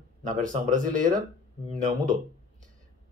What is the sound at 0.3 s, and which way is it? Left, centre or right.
Speech, right.